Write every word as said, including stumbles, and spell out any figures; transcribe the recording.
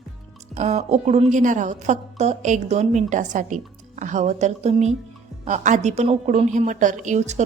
उकडून घेणार आहोत फक्त एक दोन मिनटासाठी. हवं तर तुम्ही आधी पण उकडून हे मटर यूज करू.